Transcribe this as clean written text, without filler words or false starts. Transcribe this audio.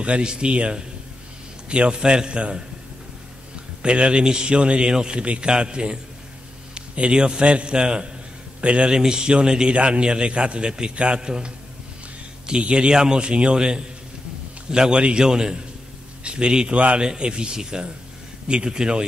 L'Eucaristia che è offerta per la remissione dei nostri peccati ed è offerta per la remissione dei danni arrecati dal peccato, ti chiediamo, Signore, la guarigione spirituale e fisica di tutti noi.